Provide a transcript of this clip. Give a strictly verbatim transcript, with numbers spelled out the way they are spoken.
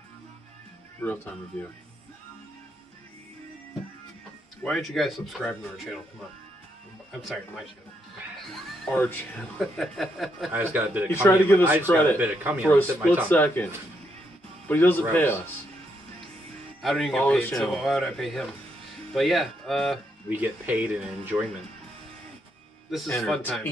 Real time review. Why aren't you guys subscribing to our channel? Come on. I'm sorry, my channel. Our channel. I just got a bit of cummy on He tried to give us my, I just got a credit bit of cummy on the tip of my for a split tongue. second, but he doesn't pay Gross. us. I don't even get Follow his channel. paid, so why would I pay him? But yeah, uh, We get paid in enjoyment. this is fun time.